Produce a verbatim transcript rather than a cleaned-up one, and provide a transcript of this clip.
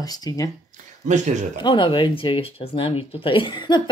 Nie? Myślę, że tak. Ona będzie jeszcze z nami tutaj. Na